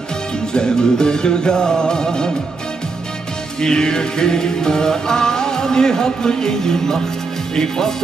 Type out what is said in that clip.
Toen zijn we weggegaan. Je keek me aan, je had me in je macht. Ik was.